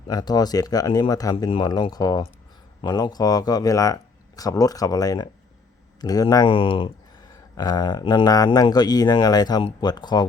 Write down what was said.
ท่อเสร็จก็อันนี้มาทำเป็นหมอนรองคอ หมอนรองคอก็เวลาขับรถขับอะไรนะ หรือนั่ง นานๆนั่งเก้าอี้นั่งอะไรทำปวดคอ